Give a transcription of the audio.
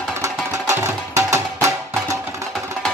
(no speech)